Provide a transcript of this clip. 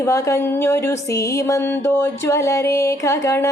വകഞ്ഞൊരു സീമന്തോജ്വലരേഖ.